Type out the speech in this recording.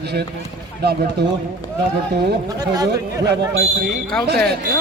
Number 2, number 2, no good. Rebound by 3. Counted.